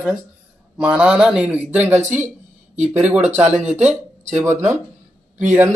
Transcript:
Friends, మా నాన్న నేను ఇద్దరం కలిసి ఈ పెరుగు ఛాలెంజ్ అయితే చేయబోతున్నాం. మీరందరూ.